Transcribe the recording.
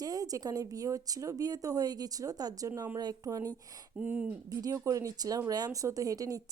যেখানে বিয়ে হচ্ছিল, বিয়ে তো হয়ে গিয়েছিলো, তার জন্য আমরা একটুখানি ভিডিও করে নিচ্ছিলাম, র্যাম্প শোতে হেঁটে নিচ্ছি।